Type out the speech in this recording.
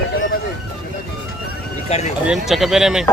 ఏం చెక్క పేరేమి?